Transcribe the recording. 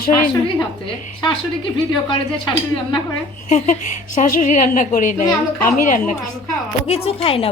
শাশুড়ি হাতে, শাশুড়ি কি ভিডিও করে যে শাশুড়ি রান্না করে? শাশুড়ি রান্না করি নাই, আমি রান্না করছি। ও কিছু খায় না।